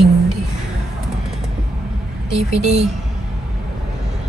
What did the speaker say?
DVD.